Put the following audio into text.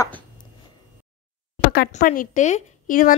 இப்போ கட் பண்ணிவிட்டு இது வந்து.